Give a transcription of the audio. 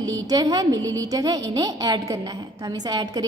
Litre है, millilitre है, इन्हें ऐड करना है। तो हम इसे ऐड करेंगे।